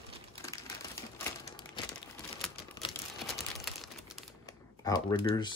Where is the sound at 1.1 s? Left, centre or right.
Centre.